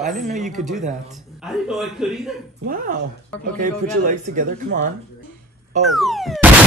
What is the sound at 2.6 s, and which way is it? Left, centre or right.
Speech, right.